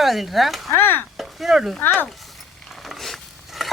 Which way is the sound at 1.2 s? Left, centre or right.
Centre.